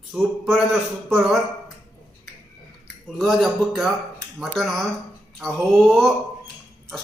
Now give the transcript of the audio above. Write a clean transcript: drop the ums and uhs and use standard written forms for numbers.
Super ಅಂದರೆ super. Ugadi ಹಬ್ಬಕ್ಕೆ mutton ಅಹೋ.